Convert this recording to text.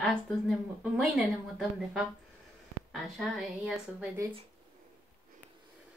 Mâine ne mutăm, de fapt. Așa, ia să vedeți.